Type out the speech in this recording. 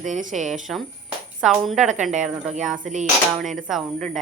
ഇതിന് ശേഷം സൗണ്ട് അടക്കണ്ടായിരുന്നു കേട്ടോ. Gas leak ആവണതിന്റെ sound.